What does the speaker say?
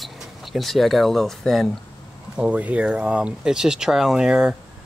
You can see I got a little thin over here. It's just trial and error.